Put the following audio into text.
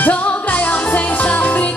Do grającej szafy.